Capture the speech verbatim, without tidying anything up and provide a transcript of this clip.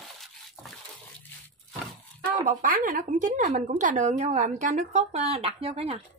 Đó, bột báng này nó cũng chín rồi, mình cũng cho đường vô rồi, mình cho nước cốt đặc vô cả nhà.